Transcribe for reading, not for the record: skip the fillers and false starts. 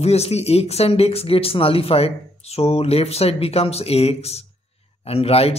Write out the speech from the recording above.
Obviously x and x gets nullified, so left side becomes x and right